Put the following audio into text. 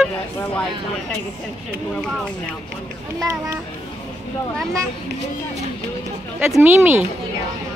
We're like not paying attention to where we're going now. Mama. Mama. That's Mimi.